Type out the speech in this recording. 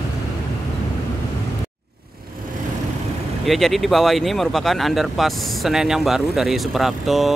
Ya, jadi di bawah ini merupakan underpass Senen yang baru dari Suprapto